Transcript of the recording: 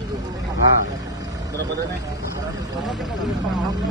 Nah. Berapa nih?